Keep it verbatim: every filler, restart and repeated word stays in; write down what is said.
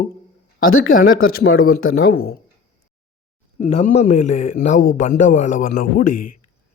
ಅದಕ್ಕೆ ಹಣ ಖರ್ಚು ಮಾಡುವಂಥ ನಾವು ನಮ್ಮ ಮೇಲೆ ನಾವು ಬಂಡವಾಳವನ್ನು ಹೂಡಿ.